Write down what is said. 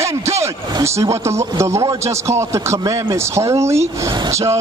And good. You see what the Lord just called the commandments holy, just,